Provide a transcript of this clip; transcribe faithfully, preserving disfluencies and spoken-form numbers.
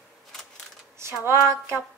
シャワーキャッ